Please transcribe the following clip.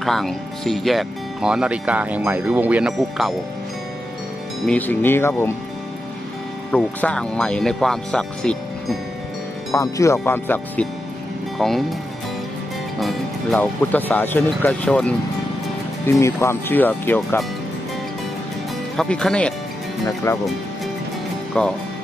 ข้างสี่แยกหอนาฬิกาแห่งใหม่หรือวงเวียนน้ำพุเก่า มีสิ่งนี้ครับผม ปลูกสร้างใหม่ในความศักดิ์สิทธิ์ ความเชื่อความศักดิ์สิทธิ์ของ เหล่าพุทธศาสนิกชน ที่มีความเชื่อเกี่ยวกับ พระพิฆเนศนะครับผม ก็